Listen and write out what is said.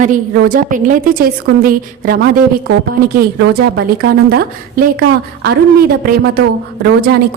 మరి రోజా పెండ్లైతే చేసుకుంది. రమాదేవి కోపానికి రోజా బలి కానుందా, లేక అరుణ్ మీద ప్రేమతో రోజాని